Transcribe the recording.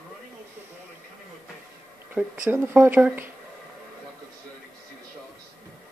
Quick, sit on the fire truck. Quite concerning to see the Sharks.